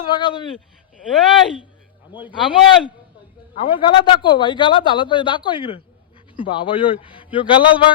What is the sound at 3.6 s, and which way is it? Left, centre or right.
A man's voice, left.